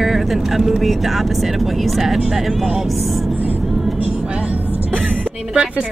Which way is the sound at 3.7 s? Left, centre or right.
Centre.